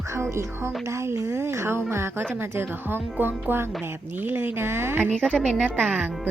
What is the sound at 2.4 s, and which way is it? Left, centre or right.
Speech, right.